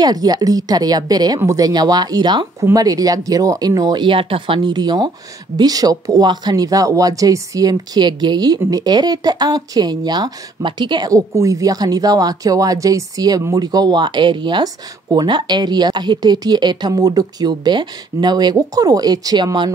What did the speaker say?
Akĩaria rita rĩa mbere mũthenya wa ira kuma rĩrĩa ngero ĩno yatabanirio, Bishop wa kanitha wa JCM Kiengei nĩ erĩte Akenya matige gũkuithia kanitha wake wa JCM mũrigo wa Elias, kuona Elias ahĩtĩtie eta mũndũ kĩũmbe na we gũkorwo e chairman.